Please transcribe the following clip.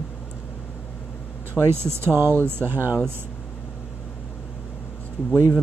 Twice as tall as the house. Just waving.